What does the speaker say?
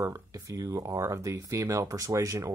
If you are of the female persuasion.